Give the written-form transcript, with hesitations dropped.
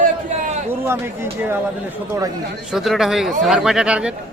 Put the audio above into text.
গরু আমি কিনছি আলাদা দিলে 17টা কিনছি। 17টা হয়ে গেছে। আর কয়টা টার্গেট?